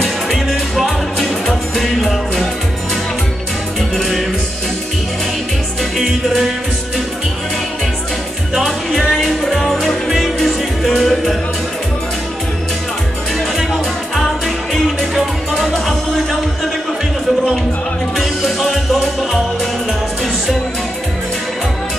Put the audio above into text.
Veel een kwartje wat veel later. Iedereen wist het, iedereen wist het, iedereen wist het, iedereen wist het, dat jij een vrouw met twee gezichten bent. Een engel aan de ene kant, maar aan de andere kant heb ik mijn vingers verbrand. Ik neem het uit op mijn allerlaatste cent.